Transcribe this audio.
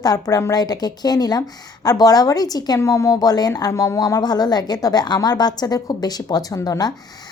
তারপর আমরা এটাকে খেয়ে নিলাম। আর বরাবরই চিকেন মোমো বলেন আর মোমো আমার ভালো লাগে, তবে আমার বাচ্চাদের খুব বেশি পছন্দ না।